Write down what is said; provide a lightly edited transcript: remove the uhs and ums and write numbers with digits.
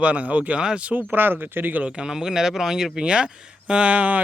பாருங்கள், ஓகேங்களா? சூப்பராக இருக்குது செடிகள், ஓகே. நமக்கு நிறைய பேர் வாங்கியிருப்பீங்க.